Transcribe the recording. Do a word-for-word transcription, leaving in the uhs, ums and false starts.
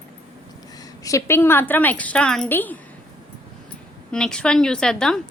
Shipping మాత్రం extra అండి. Next one చూసేద్దాం.